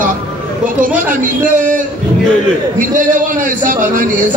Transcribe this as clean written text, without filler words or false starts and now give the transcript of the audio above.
Bokomona mindele. Mindele wana eza banani? Eza.